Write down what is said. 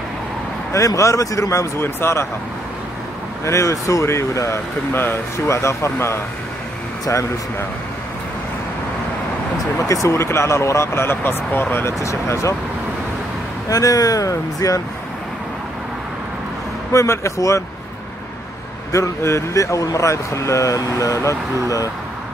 يعني مغاربة تيديروا معاهم زوين صراحة، يعني سوري ولا كما شي واحد آخر ما تعاملوش معاه، فهمتي؟ ما كيسولك لا على الوراق لا على passeport لا حتى شي حاجة، يعني مزيان. المهم الاخوان، دير اللي أول مرة يدخل لهاد.